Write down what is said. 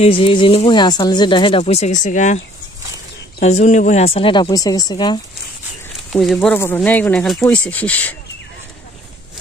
এই যে বহে আসাল যেটা হেডা পয়সা গেছে গা, তার জুনে বহে আসাল হেডা পয়সা গেছে গা। ওই যে বড় বড় নেই গুনে খালি পয়সা শেষ।